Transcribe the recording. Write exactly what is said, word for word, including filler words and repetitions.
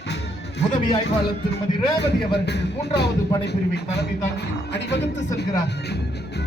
உதவி ஆய்வாளர் திருமதி ரேவதி அவர்கள் மூன்றாவது படைப்பிரிவை தலைமை தாங்கி அணிவகுத்து செல்கிறார்கள்.